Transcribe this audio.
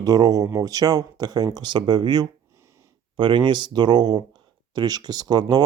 Дорогу мовчав, тихенько себе вів, переніс дорогу трішки складновато.